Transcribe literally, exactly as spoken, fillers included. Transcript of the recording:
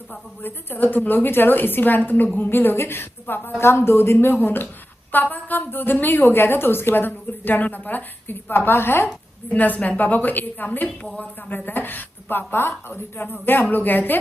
तो पापा बोले थे चलो तुम लोग भी चलो, इसी बहाने तुम लोग घूम भी लोगे। तो पापा का काम दो दिन में होना, पापा का काम दो दिन में ही हो गया था। तो उसके बाद हम लोग को रिटर्न होना पड़ा, क्योंकि पापा है बिजनेसमैन, पापा को एक काम नहीं बहुत काम रहता है। तो पापा रिटर्न हो गए, हम लोग गए थे।